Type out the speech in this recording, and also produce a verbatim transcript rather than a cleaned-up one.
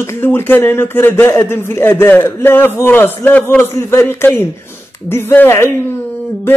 الأول كان هناك رداءة في الأداء، لا فرص لا فرص للفريقين، دفاع.